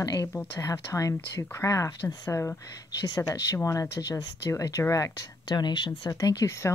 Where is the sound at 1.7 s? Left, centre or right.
Left.